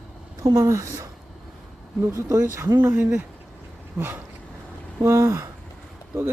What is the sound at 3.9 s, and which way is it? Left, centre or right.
Speech, right.